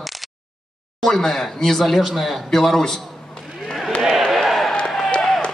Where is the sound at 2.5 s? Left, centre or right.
Centre.